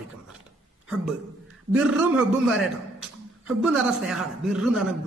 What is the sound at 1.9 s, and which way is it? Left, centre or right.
Speech, centre.